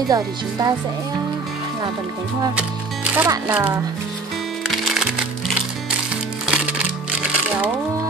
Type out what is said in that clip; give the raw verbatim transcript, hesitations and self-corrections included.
Bây giờ thì chúng ta sẽ làm phần cánh hoa. Các bạn là kéo.